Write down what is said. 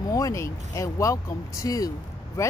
Morning and welcome to